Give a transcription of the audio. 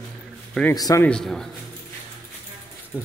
What do you think Sonny's doing?